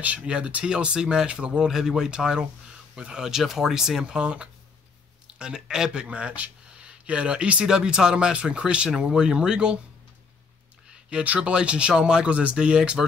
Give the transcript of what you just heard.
You had the TLC match for the World Heavyweight title with Jeff Hardy, CM Punk. An epic match. You had an ECW title match between Christian and William Regal. You had Triple H and Shawn Michaels as DX